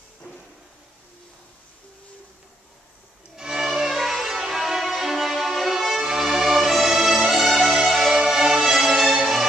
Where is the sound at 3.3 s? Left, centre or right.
Centre.